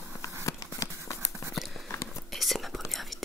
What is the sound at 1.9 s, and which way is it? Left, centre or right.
Whispering, left.